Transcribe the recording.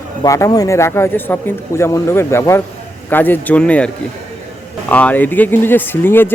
বাটামও এনে রাখা হয়েছে, সব কিন্তু পূজা মণ্ডপের ব্যবহার কাজের জন্যে আর কি। আর এদিকে কিন্তু যে সিলিংয়ের যে